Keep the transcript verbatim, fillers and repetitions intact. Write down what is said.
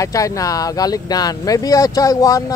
I try na garlic naan. Maybe I try one.